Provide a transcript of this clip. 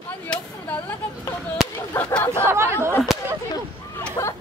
아니, 옆으로 날아가면서도. 바람이 너무 세가지고.